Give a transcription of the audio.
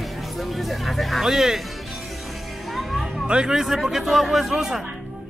Oye, Chris, ¿por qué tu agua es rosa?